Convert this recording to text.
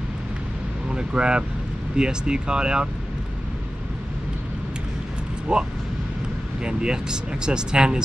I want to grab the SD card out. What? Again, the XS10 is